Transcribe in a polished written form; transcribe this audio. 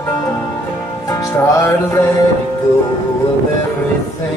Start letting go of everything.